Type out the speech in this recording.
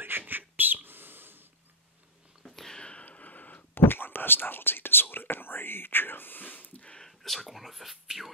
Relationships. Borderline personality disorder and rage. It's like one of the few.